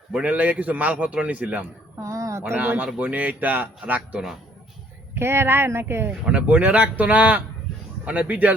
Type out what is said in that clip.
বোনের লাগে কিছু মালপত্র নিছিলাম। মানে আমার বোনে এটা রাখতো না। কে রায় না কে? মানে বোনে রাখতো না, মানে বিদেশ।